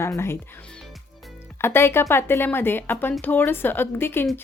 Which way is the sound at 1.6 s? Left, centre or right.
Left.